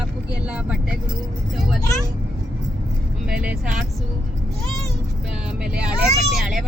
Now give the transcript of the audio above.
ಪಾಪುಗೆಲ್ಲ ಬಟ್ಟೆಗಳು, ಟವಲ್ಲು, ಆಮೇಲೆ ಸಾಕ್ಸು, ಆಮೇಲೆ ಹಳೆ ಬಟ್ಟೆ.